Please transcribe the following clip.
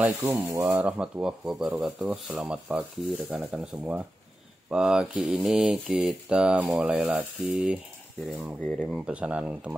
Assalamualaikum warahmatullahi wabarakatuh. Selamat pagi rekan-rekan semua. Pagi ini kita mulai lagi kirim-kirim pesanan teman.